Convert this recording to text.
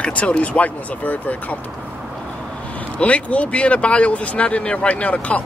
I can tell these white ones are very, very comfortable. Link will be in the bio if it's not in there right now to cop.